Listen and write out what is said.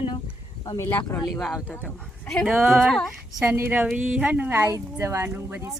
અમે લાકડો લેવા આવતો હતો. દર શનિ રવિ હે ને આવી જ જવાનું બધી.